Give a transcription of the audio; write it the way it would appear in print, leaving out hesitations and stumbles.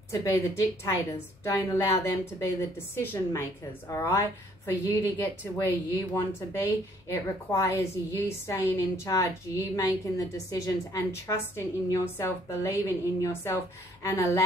to be the dictators. Don't allow them to be the decision makers, all right? For you to get to where you want to be, it requires you staying in charge, you making the decisions and trusting in yourself, believing in yourself, and allowing